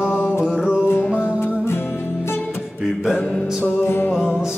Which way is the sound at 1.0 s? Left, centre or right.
Left.